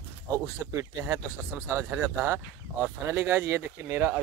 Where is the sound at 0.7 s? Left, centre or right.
Right.